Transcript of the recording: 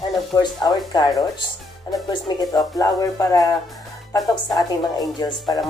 And of course, our carrots. And of course, make it a flower para patok sa ating mga angels para